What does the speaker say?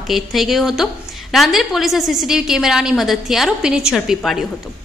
કેદ થઈ ગયો હતો. રાંદેર પોલીસે સીસીટીવી કેમેરાની મદદથી આરોપીને ઝડપી પાડ્યો હતો.